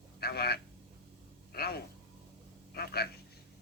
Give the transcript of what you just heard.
แต่ว่า เรา ก็